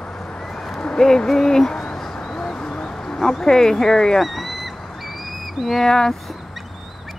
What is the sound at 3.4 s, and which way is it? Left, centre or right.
Speech, centre.